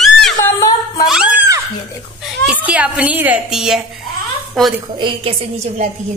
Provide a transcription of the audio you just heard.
मामा मामा, ये देखो इसकी अपनी रहती है। वो देखो ये कैसे नीचे बुलाती है।